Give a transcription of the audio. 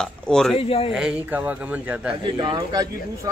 और है ही आवागमन ज्यादा है। गाँव का जी दूसरा।